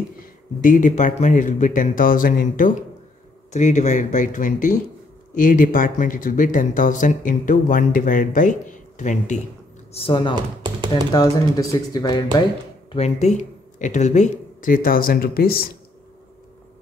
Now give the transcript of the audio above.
D department it will be 10,000 into 3 divided by 20. E department it will be 10,000 into 1 divided by 20. So now 10,000 into 6 divided by 20, it will be 3,000 rupees.